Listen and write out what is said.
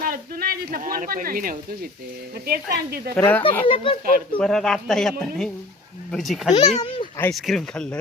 तू नाही दिसला, फोन पण नाही. मी नव्हतो तिथे. मग तेच सांगते तर. परत परत आता येताना भजी खाल्ली, आईस्क्रीम खाल्लं.